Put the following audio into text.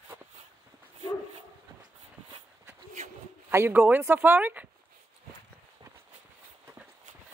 Are you going, Safarik?